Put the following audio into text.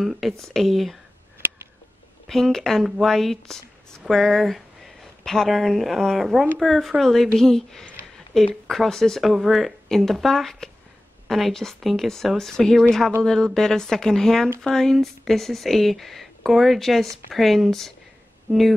It's a pink and white square pattern romper for Livvie. It crosses over in the back, and I just think it's so sweet. So here we have a little bit of secondhand finds. This is a gorgeous print new